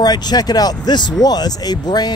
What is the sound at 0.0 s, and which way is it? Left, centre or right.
Speech, left.